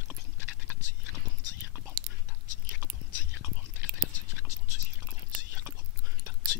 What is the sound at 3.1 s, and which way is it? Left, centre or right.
Whispering, left.